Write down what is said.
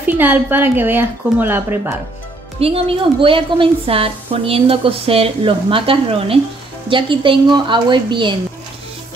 Final para que veas cómo la preparo. Bien amigos, voy a comenzar poniendo a cocer los macarrones. Ya aquí tengo agua hirviendo.